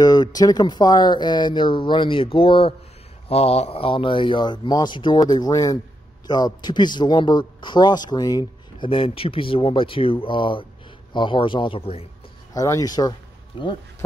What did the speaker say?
So Tinicum Fire, and they're running the Agora on a monster door. They ran two pieces of lumber cross green, and then two pieces of 1x2 horizontal green. All right, on you, sir. All right.